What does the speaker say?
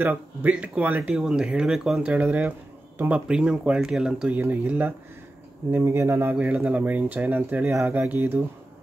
ಇದರ build quality ಒಂದು ಹೇಳಬೇಕು ಅಂತ ಹೇಳಿದ್ರೆ ತುಂಬ ಪ್ರೀಮಿಯಂ ಕ್ವಾಲಿಟಿಯಲ್ಲಂತೂ ಏನೂ ಇಲ್ಲ. ನಿಮಗೆ ನಾನು ಆಗಲೇ ಹೇಳಿದ್ನಲ್ಲ, ಮೇಡ್ ಇನ್ ಚೈನಾ ಅಂತೇಳಿ. ಹಾಗಾಗಿ ಇದು.